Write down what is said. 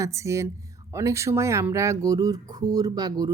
আছেন? অনেক সময় আমরা গরুর খুর বা গরুর